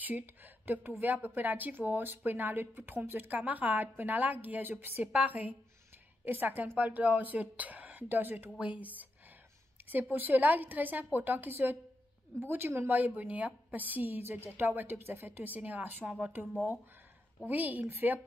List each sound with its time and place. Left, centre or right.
0.0 s speech: right
8.5 s speech: right
10.1 s speech: right
17.5 s speech: right